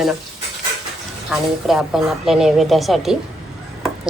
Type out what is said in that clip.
आणि इकडे आपण आपल्या नैवेद्यासाठी.